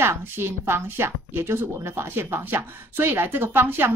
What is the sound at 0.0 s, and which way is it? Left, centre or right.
A woman's voice, right.